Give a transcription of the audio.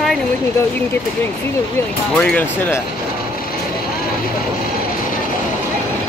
And we can go, you can get the drinks. These are really hot. Where are you gonna sit at?